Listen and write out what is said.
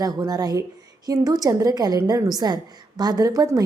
होणार आहे. हिंदू चंद्र कॅलेंडरनुसार भाद्रपद.